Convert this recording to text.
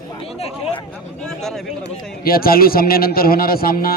या चालू सामन्यानंतर होणारा सामना.